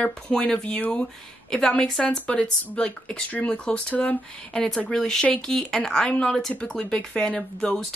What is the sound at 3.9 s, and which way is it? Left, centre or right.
Speech, left.